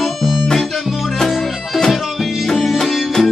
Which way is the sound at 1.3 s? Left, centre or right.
Centre.